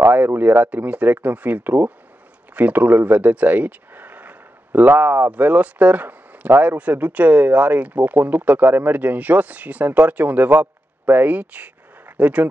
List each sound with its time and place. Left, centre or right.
0.0 s speech: right